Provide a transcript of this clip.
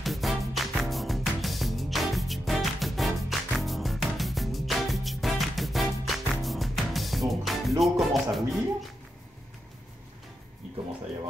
Donc l'eau commence à bouillir. Il commence à y avoir